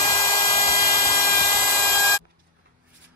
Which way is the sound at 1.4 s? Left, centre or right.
Left.